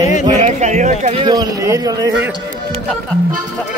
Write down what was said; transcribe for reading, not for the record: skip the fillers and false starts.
John Lirio, le dije.